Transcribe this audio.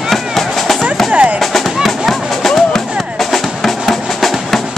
Sit then.